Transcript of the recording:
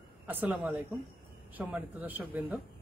আসসালামু আলাইকুম সম্মানিত দর্শকবৃন্দ।